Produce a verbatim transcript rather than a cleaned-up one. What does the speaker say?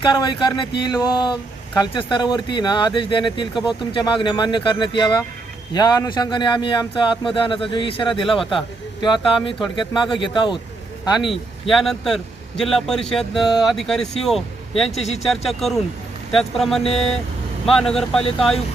कारवाई करण्यात येईल व खालच्या स्तरावरती ना आदेश देण्यात येईल का बुवा तुमच्या मागण्या मान्य करण्यात यावा. ह्या अनुषंगाने आम्ही आमचा आत्मदहनाचा जो इशारा दिला होता तो आता आम्ही थोडक्यात मागं घेत आहोत आणि यानंतर जिल्हा परिषद अ, अधिकारी सी ओ यांच्याशी चर्चा करून त्याचप्रमाणे महानगरपालिका आयुक्त.